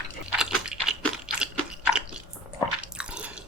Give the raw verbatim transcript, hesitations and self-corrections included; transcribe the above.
(no speech)